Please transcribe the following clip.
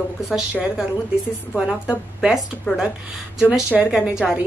लोगों के साथ शेयर करूँ। This is one of the best product जो मैं शेयर करने जा रही हूँ।